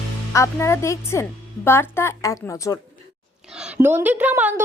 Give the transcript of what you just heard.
আপনারা দেখছেন বার্তা এক নজর। নন্দীগ্রাম।